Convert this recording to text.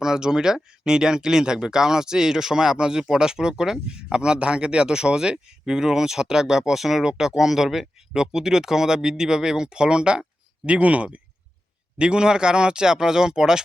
আপনার জমিটা neat and clean থাকবে। কারণ হচ্ছে এই সময় আপনারা যদি পটাশ প্রয়োগ করেন, আপনার ধান খেতে এত সহজে বিভিন্ন রকম ছত্রাক বা পচনের রোগটা কম ধরবে, রোগ প্রতিরোধ ক্ষমতা বৃদ্ধি পাবে এবং ফলনটা দ্বিগুণ হবে। দ্বিগুণ হওয়ার কারণ হচ্ছে আপনারা যখন পটাশ